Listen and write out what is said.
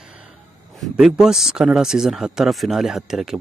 Big boss Kannada season 10ರ finale ಹತ್ತಿರಕ್ಕೆ.